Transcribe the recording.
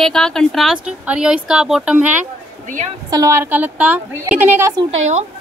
का कंट्रास्ट और यो इसका बॉटम है, सलवार का लत्ता। कितने का सूट है यो?